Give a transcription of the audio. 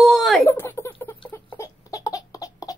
Boy.